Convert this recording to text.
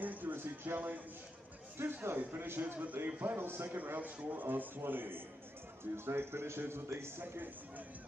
Accuracy Challenge. Deuce Knight finishes with a final second round score of 20. Deuce Knight finishes with a second.